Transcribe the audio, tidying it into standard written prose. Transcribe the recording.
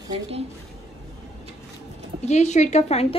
ये शर्ट का फ्रंट है।